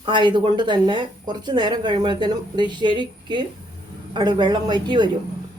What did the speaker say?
ആയതുകൊണ്ട് തന്നെ കുറച്ച് നേരം കഴിയുമ്പോഴത്തേനും ഇത് ശരിക്ക് അവിടെ വെള്ളം വറ്റി വരും.